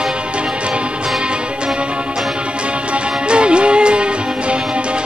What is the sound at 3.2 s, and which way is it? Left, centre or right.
Music, right.